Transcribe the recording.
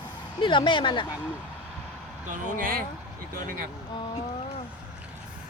นี่เหรอแม่มันอ่ะ ตัวนู้นไง อีกตัวหนึ่งอ่ะ อ๋อ